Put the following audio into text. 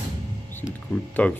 Sieht gut aus.